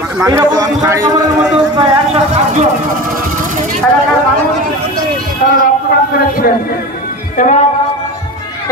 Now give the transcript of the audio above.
মানুষজন গাড়ি মতো প্রায় 107 জন এলাকার মানুষ তারা রক্তদান করেছিলেন এবং।